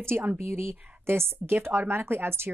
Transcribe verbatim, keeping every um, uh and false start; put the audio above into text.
On beauty. This gift automatically adds to your